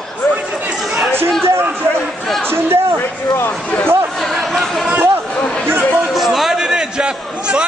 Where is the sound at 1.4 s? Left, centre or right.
Right.